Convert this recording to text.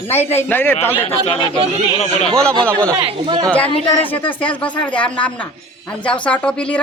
नाही नाही. नाही नाही, चालतंय, बोला बोला बोला. ज्या मीटर शेतस त्याच बसाड द्या आमना आमना आणि जाऊ साटो बिली.